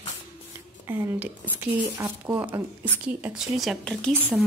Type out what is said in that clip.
And इसकी आपको इसकी एक्चुअली चैप्टर की।